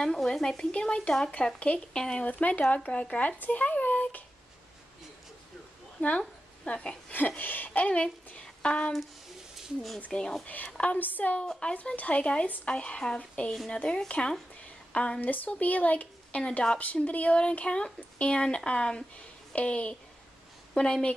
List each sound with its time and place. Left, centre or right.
0.0 s speech: centre; by 4.2 s left
5.9 s speech: left
7.1 s speech: left
7.8 s speech: left
10.1 s speech: centre
10.4 s speech: left
11.3 s speech: centre
11.7 s speech: left